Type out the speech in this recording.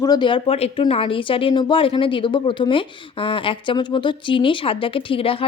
গুঁড়ো দেওয়ার পর একটু নাড়িয়ে চাড়িয়ে নেবো। আর এখানে দিয়ে দেবো প্রথমে 1 চামচ মতো চিনি, স্বাদটাকে ঠিক রাখার।